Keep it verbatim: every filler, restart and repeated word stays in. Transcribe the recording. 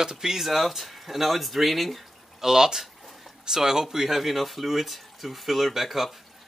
Got the peas out and now it's draining a lot, so I hope we have enough fluid to fill her back up.